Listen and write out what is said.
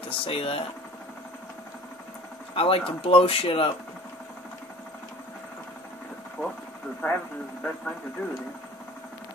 To say that. I like to blow shit up. Well, the Sabbath is the best thing to do it in.